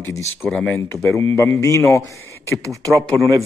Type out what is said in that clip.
Di scoramento per un bambino che purtroppo non è.